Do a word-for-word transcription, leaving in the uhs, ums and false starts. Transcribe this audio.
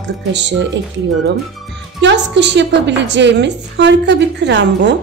Kaşığı ekliyorum. Yaz kış yapabileceğimiz harika bir krem bu.